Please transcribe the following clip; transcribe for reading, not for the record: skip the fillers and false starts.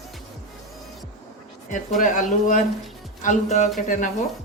এরপরে আলু আর আলুটাও কেটে নেব।